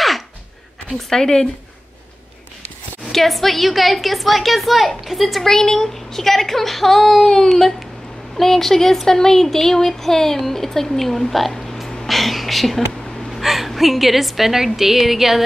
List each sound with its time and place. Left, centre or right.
0.9 s speech: centre
3.1 s a woman's voice: centre
5.4 s a woman's voice: centre